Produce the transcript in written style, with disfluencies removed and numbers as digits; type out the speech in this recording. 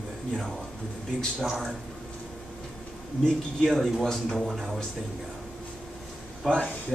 You know, with a big star. Mickey Gilley wasn't the one I was thinking of. But